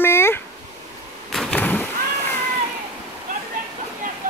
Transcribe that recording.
Me?